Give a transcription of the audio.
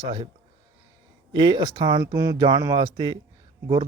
صاحب۔ ایہہ استھان توں جان واسطے۔